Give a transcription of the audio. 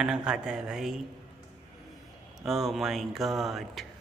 खाना खाता है भाई। Oh my God.